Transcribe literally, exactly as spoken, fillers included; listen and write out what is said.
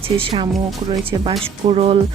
শামুক, রয়েছে বাঁশকুড়োল।